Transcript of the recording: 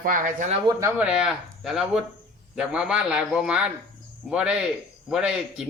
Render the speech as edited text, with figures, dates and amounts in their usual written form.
ฝากให้สารวุฒินำบ่แลสารวุฒิอยากมาบ้านหลายบ่มา บ่ได้กิน.